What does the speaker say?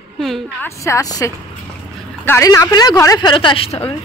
আসছে আসছে, গাড়ি না পেলে ঘরে ফেরত আসতে হবে।